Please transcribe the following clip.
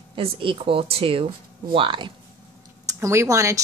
is equal to y. And we want to